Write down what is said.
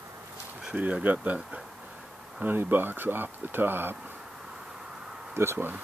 You see, I got that honey box off the top. This one.